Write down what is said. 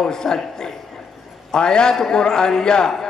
ستے۔ آیات قرآنیہ۔